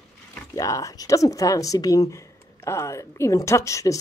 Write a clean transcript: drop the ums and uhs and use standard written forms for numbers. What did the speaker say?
Yeah, she doesn't fancy being even touched this.